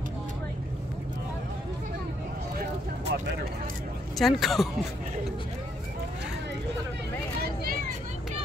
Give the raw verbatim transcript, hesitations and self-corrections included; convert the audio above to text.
Jan kom.